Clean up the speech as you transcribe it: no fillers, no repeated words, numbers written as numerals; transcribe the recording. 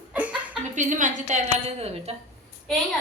మీ పిన్ని మంచి తయారు కాలేదు కదా బిడ్డ. ఏం కాదు.